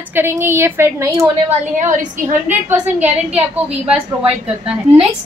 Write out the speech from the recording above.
करेंगे ये फेड नहीं होने वाली है और इसकी 100% गारंटी आपको वीबास प्रोवाइड करता है। नेक्स्ट।